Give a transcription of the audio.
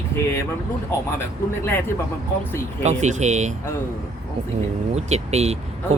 4K มันรุ่นออกมาแบบรุ่นแรกๆที่แบบมันกล้อง 4K กล้อง 4K เออกล้อง โอ้โห 4K 7 ปี เออ